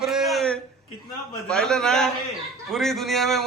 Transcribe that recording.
कितना पाहिलं ना, पूरी दुनिया में.